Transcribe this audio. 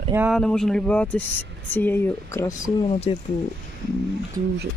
Я не можу налюбуватись цією красою, ну, типу, дуже.